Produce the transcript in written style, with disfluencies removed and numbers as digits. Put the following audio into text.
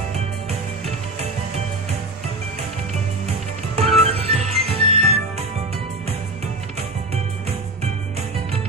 (no speech)